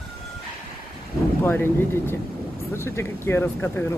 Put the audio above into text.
Парень, видите? Слышите, какие раскаты грома?